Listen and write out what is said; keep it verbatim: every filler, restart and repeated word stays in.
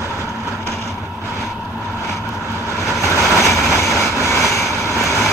(no speech)